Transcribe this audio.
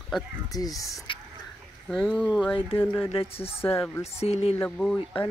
At this. Oh, I don't know, that's a sili labuyo.